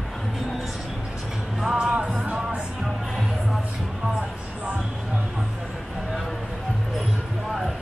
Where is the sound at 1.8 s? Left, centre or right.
Centre.